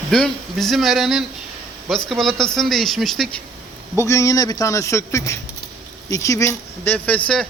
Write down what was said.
Dün bizim Eren'in baskı balatasını değişmiştik. Bugün yine bir tane söktük. 2000 DFS.